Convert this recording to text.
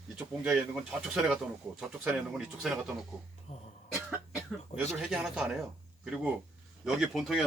이쪽 봉자에 있는 건 저쪽 산에 갖다 놓고 저쪽 산에 있는 건 이쪽 산에 갖다 놓고 얘들 회계 하나도 안 해요. 그리고 여기 본통에.